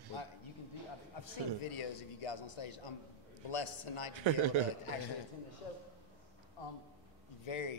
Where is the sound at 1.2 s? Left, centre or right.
Left.